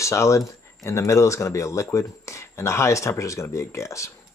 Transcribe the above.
Solid, in the middle is going to be a liquid, and the highest temperature is going to be a gas.